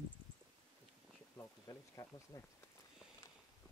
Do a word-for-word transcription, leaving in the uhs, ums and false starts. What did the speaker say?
Local village cat, wasn't it?